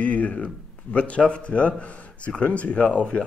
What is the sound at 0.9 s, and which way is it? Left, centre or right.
Speech, left.